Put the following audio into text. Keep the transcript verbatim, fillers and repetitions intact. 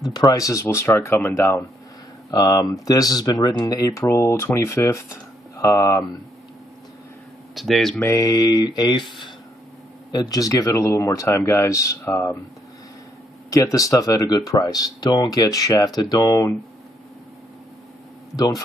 The prices will start coming down. Um, this has been written April twenty-fifth. Um, today's May eighth. Just give it a little more time, guys. Um, get this stuff at a good price. Don't get shafted. Don't, don't.